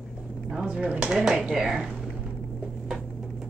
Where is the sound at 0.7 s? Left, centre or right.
Centre.